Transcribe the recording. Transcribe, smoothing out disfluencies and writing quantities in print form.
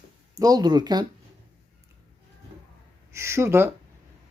Doldururken şurada.